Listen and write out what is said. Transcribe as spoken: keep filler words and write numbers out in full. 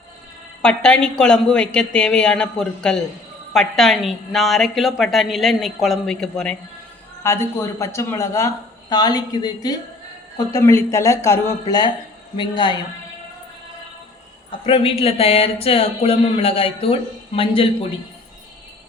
பட்டாணி குழம்பு வைக்க தேவையான பொருட்கள்: பட்டாணி, நான் அரை கிலோ பட்டாணியில் இன்றைக்கி குழம்பு வைக்க போகிறேன். அதுக்கு ஒரு பச்சை மிளகா, தாளிக்கிறதுக்கு கொத்தமல்லி தழை, கருவேப்பிலை, வெங்காயம், அப்புறம் வீட்டில் தயாரித்த குழம்பு மிளகாய் தூள், மஞ்சள் பொடி.